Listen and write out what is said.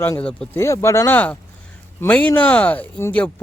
இதை பற்றி. பட் ஆனால் மெயினாக இங்கே.